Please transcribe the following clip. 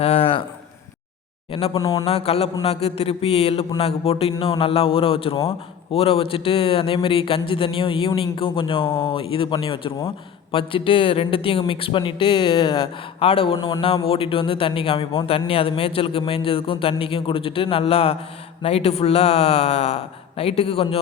என்ன பண்ணுவோன்னா, கடல புண்ணாக்கு திருப்பி எள் புண்ணாக்கு போட்டு இன்னும் நல்லா ஊற வச்சுருவோம். ஊற வச்சுட்டு அதேமாரி கஞ்சி தண்ணியும் ஈவினிங்க்கும் கொஞ்சம் இது பண்ணி வச்சுருவோம். வச்சுட்டு ரெண்டுத்தையும் மிக்ஸ் பண்ணிவிட்டு ஆடை ஒன்று ஒன்றா ஓட்டிகிட்டு வந்து தண்ணி காமிப்போம். தண்ணி அது மேய்ச்சலுக்கு மேய்ஞ்சதுக்கும் தண்ணிக்கும் குடிச்சிட்டு நல்லா நைட்டு ஃபுல்லாக நைட்டுக்கு கொஞ்சம்.